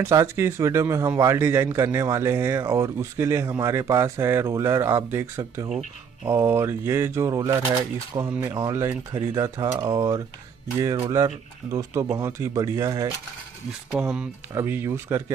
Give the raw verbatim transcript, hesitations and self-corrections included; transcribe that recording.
Friends, आज की इस वीडियो में हम वॉल डिजाइन करने वाले हैं और उसके लिए हमारे पास है रोलर, आप देख सकते हो। और ये जो रोलर है इसको हमने ऑनलाइन ख़रीदा था और ये रोलर दोस्तों बहुत ही बढ़िया है। इसको हम अभी यूज़ करके।